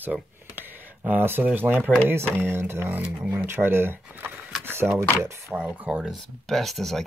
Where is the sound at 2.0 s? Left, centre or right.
Right.